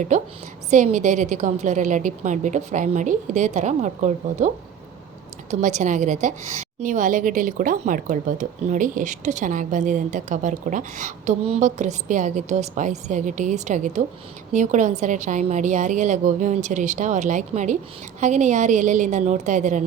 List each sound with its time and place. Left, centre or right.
0.1 s speech: right